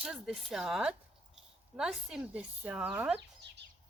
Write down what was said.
60 на 70.